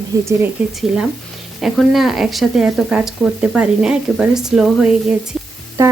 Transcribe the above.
ভেজে রেখেছিলাম। এখন না একসাথে এত কাজ করতে পারি না, একেবারে স্লো হয়ে গেছি।